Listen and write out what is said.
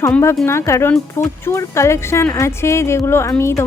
সম্ভব না, কারণ প্রচুর কালেকশান আছে যেগুলো আমি।